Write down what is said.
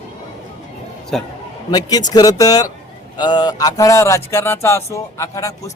चल. नक्कीच खरं तर आखाडा राजकारणाचा असो, आखाडा.